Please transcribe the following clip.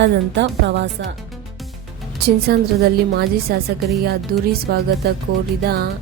ಪ್ರವಾಸ. ಚಿನ್ನಸಂದ್ರದಲ್ಲಿ ಮಾಜಿ ಶಾಸಕರಿಗೆ ಅದ್ದೂರಿ ಸ್ವಾಗತ ಕೋರಿದ.